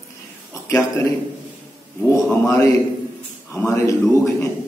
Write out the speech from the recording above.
और क्या करें, वो हमारे लोग हैं।